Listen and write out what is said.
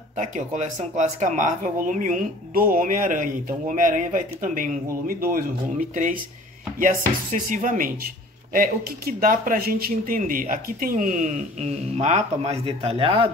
Tá aqui, ó, coleção clássica Marvel, volume 1 do Homem-Aranha. Então o Homem-Aranha vai ter também um volume 2, um volume 3 e assim sucessivamente. O que que dá pra gente entender? Aqui tem um mapa mais detalhado.